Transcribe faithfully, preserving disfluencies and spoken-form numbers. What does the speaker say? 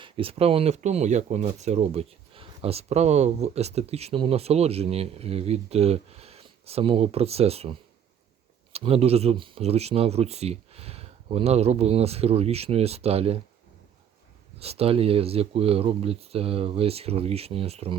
І справа не в тому, як вона це робить, а справа в естетичному насолодженні від самого процесу. Вона дуже зручна в руці. Вона зроблена з хірургічної сталі, сталі, з якої робиться весь хірургічний інструмент.